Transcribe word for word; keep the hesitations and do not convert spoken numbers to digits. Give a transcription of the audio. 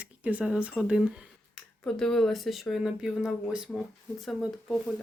Скільки зараз годин? Подивилася, що і на пів на восьму. Це ми погуляли.